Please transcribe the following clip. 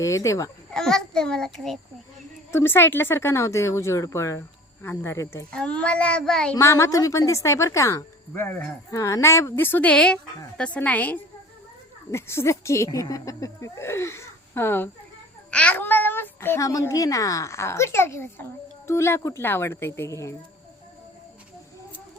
देवा. मस्त, मला खरं येत नाही. तुम्ही साईडला सारखा नाव दे, उजवड पळ अंधार येतोय. मला बाई. मामा, तुम्ही पण दिसताय बर का. बरं, हा. हा, नाही दिसू दे, तसं नाही, दिसू दे की. हा. आग मला मस्त येत नाही. हा, मग घे ना. कुठला घेऊ सांगा? तुला कुठलं आवडतंय ते घे.